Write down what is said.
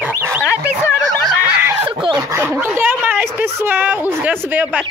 Ai, pessoal, não dá mais, socorro. Não deu mais, pessoal. Os gansos veio bater.